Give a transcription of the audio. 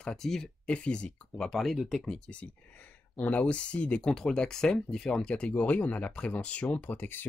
et physiques. On va parler de technique ici. On a aussi des contrôles d'accès, différentes catégories. On a la prévention, protection,